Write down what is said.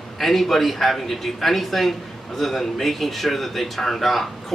anybody having to do anything other than making sure that they turned on.